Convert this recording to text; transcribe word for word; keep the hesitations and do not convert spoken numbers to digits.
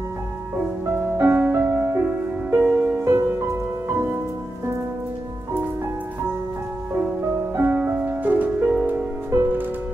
(no speech)